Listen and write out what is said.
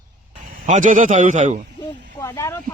હા, જો જો, થયું થયું. હું કોદારો.